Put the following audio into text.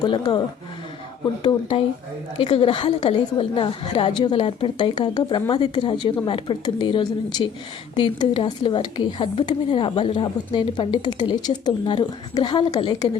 అనుకూలంగా ఉంటూ ఉంటాయి. ఇక గ్రహాల కలయిక వలన రాజయోగాలు ఏర్పడతాయి. కాగా బ్రహ్మాదిత్య రాజయోగం ఏర్పడుతుంది ఈ రోజు నుంచి. దీంతో ఈ రాశుల వారికి అద్భుతమైన లాభాలు రాబోతున్నాయని పండితులు తెలియజేస్తూ ఉన్నారు. గ్రహాల కలయిక.